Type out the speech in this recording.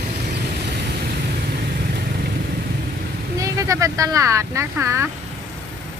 นี่ก็จะเป็นตลาดนะคะ